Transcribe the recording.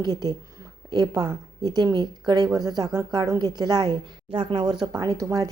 घेते. हे पहा, इथे मी कढईवरचं झाकण काढून घेतलेलं आहे. झाकणावरचं पाणी तुम्हाला.